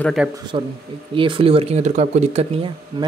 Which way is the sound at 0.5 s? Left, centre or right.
Right.